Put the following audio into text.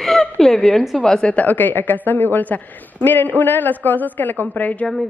Le dio en su maceta. Ok, acá está mi bolsa. Miren, una de las cosas que le compré yo a mi